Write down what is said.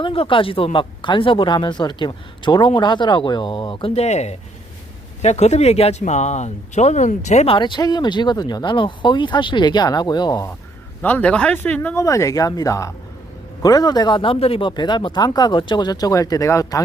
것까지도 막 간섭을 하면서 이렇게 조롱을 하더라고요. 근데 제가 거듭 얘기하지만 저는 제 말에 책임을 지거든요. 나는 허위 사실 얘기 안 하고요. 나는 내가 할 수 있는 것만 얘기합니다. 그래서 내가 남들이 뭐 배달 뭐 단가가 어쩌고 저쩌고 할 때 내가